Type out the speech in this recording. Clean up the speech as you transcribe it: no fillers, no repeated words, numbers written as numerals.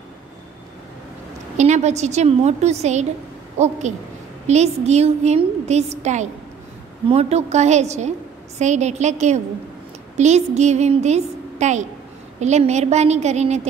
એના પછી છે, Motu said, "Okay, please give him this tie." મોટું કહે છે, સેડ એટલે કહેવું, "Please give him this tie" એટલે મહેરબાની કરીને.